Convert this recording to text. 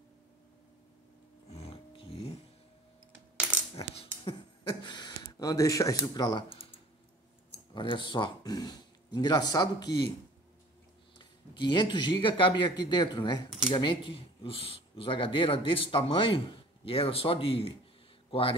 Aqui. Vamos deixar isso pra lá. Olha só. Engraçado que 500 GB cabem aqui dentro, né? Antigamente os HD eram desse tamanho e era só de 40.